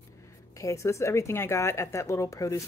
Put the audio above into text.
Okay, so this is everything I got at that little produce